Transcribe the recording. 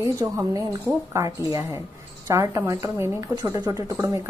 जो हमने इनको काट लिया है। 4 टमाटर मैंने इनको छोटे छोटे टुकड़ों में।